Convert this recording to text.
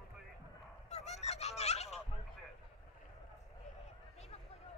本当にそんなことが多くて。